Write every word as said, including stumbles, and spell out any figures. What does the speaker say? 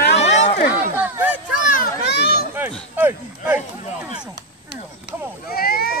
Good job, man. Hey, hey, hey. Come on, y'all.